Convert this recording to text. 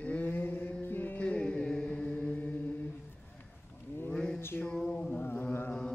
E ke.